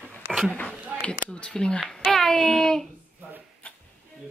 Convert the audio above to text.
Ghetto tvillinger. Hej hej!